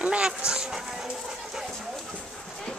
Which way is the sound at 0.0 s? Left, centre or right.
Right.